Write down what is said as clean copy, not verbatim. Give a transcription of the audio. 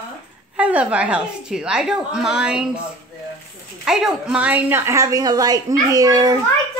I love our house too. I don't mind not having a light in here.